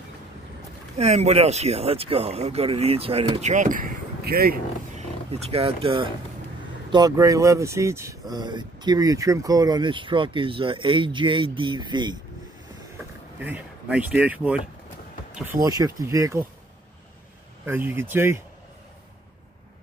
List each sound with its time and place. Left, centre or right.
0.9 s speech: right
5.3 s speech: right
12.9 s a sound: centre
15.3 s speech: centre
17.6 s speech: centre